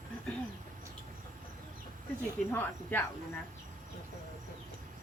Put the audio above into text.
คือสิกินฮอดเจ้าอยู่นะ